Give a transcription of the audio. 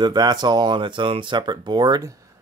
That's all on its own separate board.